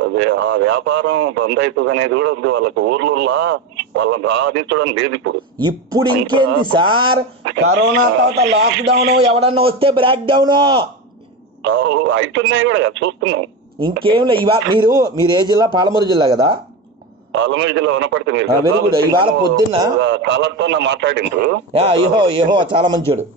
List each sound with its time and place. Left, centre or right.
0.1 s speech: right
5.6 s a man's voice: centre
6.3 s speech: right
6.7 s a man's voice: right
7.4 s speech: right
9.4 s a man's voice: right
11.6 s speech: right
14.0 s a man's voice: centre
17.3 s speech: right
19.1 s a man's voice: centre
20.0 s speech: right
21.7 s a man's voice: centre